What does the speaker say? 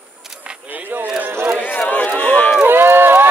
There you go. Yeah.